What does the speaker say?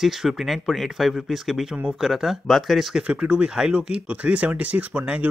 659.85 rupees के बीच में move कर रहा था। बात करें इसके 52 week high low की तो 376.90